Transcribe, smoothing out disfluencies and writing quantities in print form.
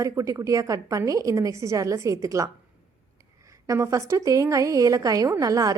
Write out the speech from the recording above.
மாதிரி குட்டி குட்டியாக கட் பண்ணி இந்த மிக்ஸி ஜாரில் சேர்த்துக்கலாம். நம்ம ஃபஸ்ட்டு தேங்காயும் ஏலக்காயும் நல்லா.